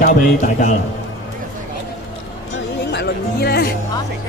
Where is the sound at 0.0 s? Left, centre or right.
Left.